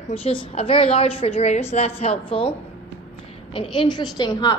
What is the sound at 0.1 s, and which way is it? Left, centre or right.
A woman's voice, left.